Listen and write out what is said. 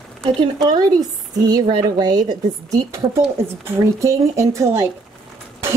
I can already see right away that this deep purple is breaking into like